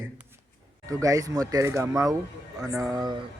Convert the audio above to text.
તો ગાઈસ, હું અત્યારે ગામમાં આવું અને.